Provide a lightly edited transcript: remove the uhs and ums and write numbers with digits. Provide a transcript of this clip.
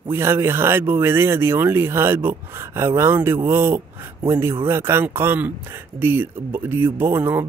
We have a harbor over there, the only harbor around the world. When the hurricane come, the boat not.